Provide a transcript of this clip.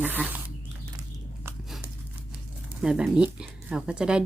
นะคะ ได้แบบนี้เราก็จะได้